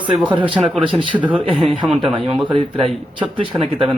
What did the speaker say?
বুখারী রচনা করেছেন শুধু এমনটা নয়, ইমাম বুখারী প্রায় 36খানা কিতাবের।